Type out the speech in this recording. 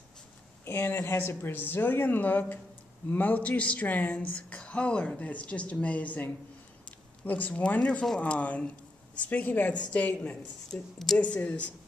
And it has a Brazilian look, multi-strands, color that's just amazing. Looks wonderful on. Speaking about statements, this is